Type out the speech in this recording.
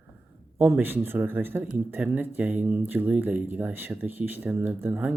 15. soru arkadaşlar, internet yayıncılığıyla ilgili aşağıdaki işlemlerden hangi